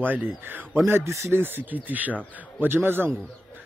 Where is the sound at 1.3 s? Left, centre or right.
Right.